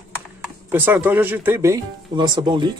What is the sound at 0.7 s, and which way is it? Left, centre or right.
Speech, centre.